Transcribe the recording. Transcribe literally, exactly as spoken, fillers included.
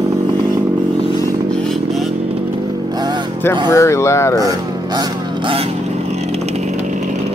Temporary ladder.